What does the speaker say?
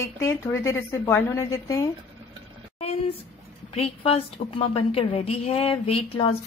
देखते हैं, थोड़ी देर इसे बॉईल होने देते हैं। फ्रेंड्स, ब्रेकफास्ट उपमा बनकर रेडी है। Weight loss.